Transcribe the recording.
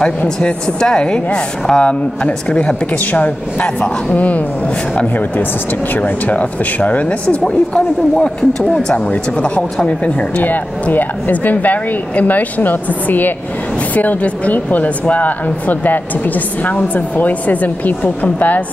Opens here today, and it's going to be her biggest show ever. I'm here with the assistant curator of the show, and this is what you've kind of been working towards, Amrita, for the whole time you've been here at Tate. Yeah. It's been very emotional to see it filled with people as well, and for there to be just sounds of voices and people conversing.